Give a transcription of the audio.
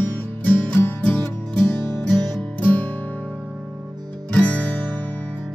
(no speech)